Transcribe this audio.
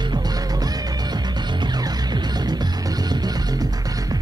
(no speech)